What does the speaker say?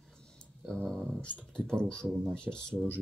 Чтоб ты порушил нахер свою жизнь.